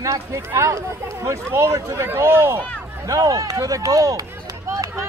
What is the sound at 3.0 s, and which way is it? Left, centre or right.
Speech, right.